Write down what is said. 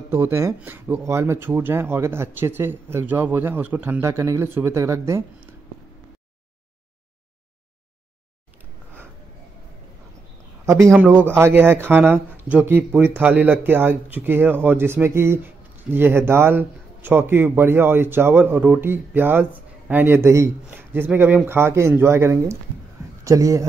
होते हैं वो ऑयल में छूट जाएं और कहते हैं अच्छे से एब्जॉर्ब हो जाएं और उसको ठंडा करने के लिए सुबह तक रख दें। अभी हम लोगों को आ गया है खाना, जो कि पूरी थाली लग के आ चुकी है और जिसमें कि ये है दाल छौकी बढ़िया और ये चावल और रोटी, प्याज एंड ये दही, जिसमें कि अभी हम खा के एंजॉय करेंगे। चलिए।